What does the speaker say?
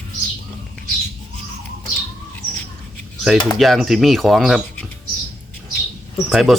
ใส่ทุกอย่างที่มีของครับ ไผบ่